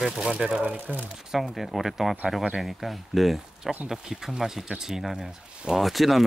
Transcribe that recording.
오래 보관되다 보니까 숙성된 오랫동안 발효가 되니까 네. 조금 더 깊은 맛이 있죠. 진하면서. 아, 진하면.